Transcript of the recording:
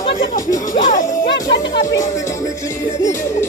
Go take a picture. Run, go take a picture.